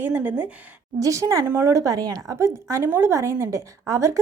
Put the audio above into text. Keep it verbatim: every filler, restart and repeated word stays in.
ചെയ്യുന്നുണ്ടെന്ന് ജിഷൻ അനുമോളോട് പറയാണ്. അപ്പോൾ അനുമോൾ പറയുന്നുണ്ട് അവർക്ക്.